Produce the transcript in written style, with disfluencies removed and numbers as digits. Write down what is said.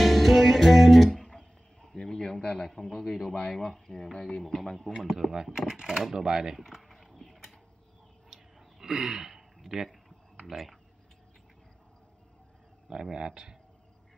Thấy em. Thì bây giờ chúng ta lại không có ghi độ bài đúng không? Thì chúng ta ghi một cái băng cuốn bình thường thôi. Ta ốp độ bài đây. Z đây. Lại mới add.